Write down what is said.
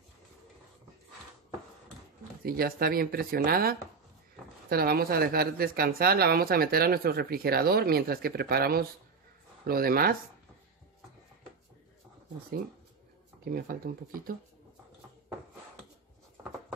Así ya está bien presionada. Esta la vamos a dejar descansar, la vamos a meter a nuestro refrigerador mientras que preparamos lo demás. Así, aquí me falta un poquito.